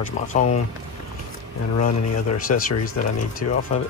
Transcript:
My phone and run any other accessories that I need to off of it.